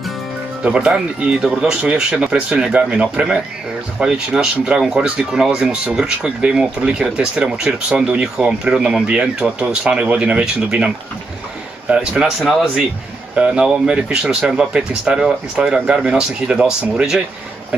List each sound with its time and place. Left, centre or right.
0.7 s speech: centre
11.9 s speech: centre
13.4 s speech: centre